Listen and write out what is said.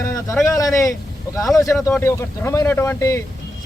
జరగాలని ఒక ఆలోచనతోటి ఒక దృఢమైనటువంటి.